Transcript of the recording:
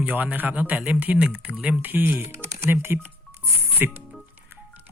ย้อนนะครับ ตั้งแต่เล่มที่ 1 ถึงเล่มที่ 10